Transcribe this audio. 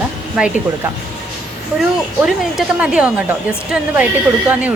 വഴറ്റി കൊടുക്കാം. ഒരു മിനിറ്റൊക്കെ മതിയാവും കേട്ടോ. ജസ്റ്റ് ഒന്ന് വഴറ്റി കൊടുക്കാന്നേ.